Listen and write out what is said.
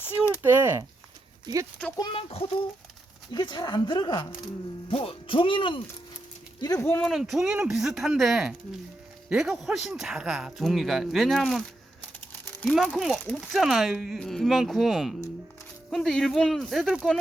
씌울 때 이게 조금만 커도 이게 잘 안 들어가. 뭐 종이는 이래 보면은 종이는 비슷한데 얘가 훨씬 작아, 종이가. 왜냐하면 이만큼 없잖아, 이만큼. 근데 일본 애들 거는.